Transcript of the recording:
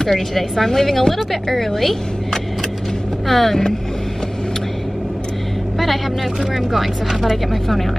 30 today, so I'm leaving a little bit early. But I have no clue where I'm going, so how about I get my phone out?